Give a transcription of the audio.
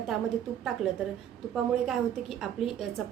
त्यामध्ये तूप टाकलं तर तुपामुळे काय होतं की आपली चपाती.